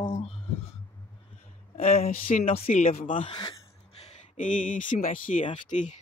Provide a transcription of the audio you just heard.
συνοθήλευμα, η συμμαχία αυτή.